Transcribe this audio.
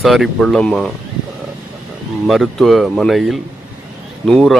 ஆசாரிப்பள்ளம் மருத்துவமனையில் 100